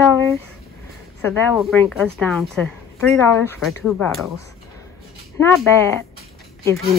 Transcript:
So that will bring us down to $3 for 2 bottles. Not bad if you